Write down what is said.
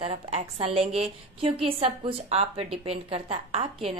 तरफ एक्शन लेंगे, क्योंकि सब कुछ आप पे डिपेंड करता है, आपकी।